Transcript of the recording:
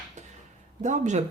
Dobrze.